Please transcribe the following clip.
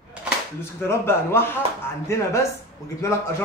الاسكوترات بانواعها عندنا بس، وجبنا لك.